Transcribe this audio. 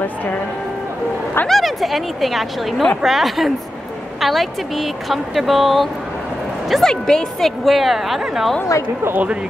Hollister. I'm not into anything actually, no brands. I like to be comfortable, just like basic wear. I don't know. Like I think the older you